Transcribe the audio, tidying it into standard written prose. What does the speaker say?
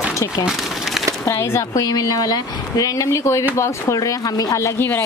ठीक है, प्राइस आपको ये मिलने वाला है। रैंडमली कोई भी बॉक्स खोल रहे हैं, हमें अलग ही वैरायटी।